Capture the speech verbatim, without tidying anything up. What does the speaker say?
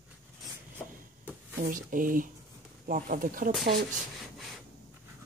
There's a block of the cutter parts.